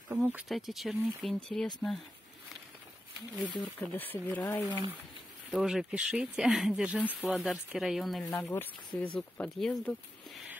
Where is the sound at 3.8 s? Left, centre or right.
Centre.